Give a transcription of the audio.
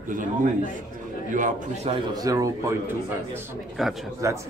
Doesn't move, you are precise of 0.2 hertz. Gotcha. That's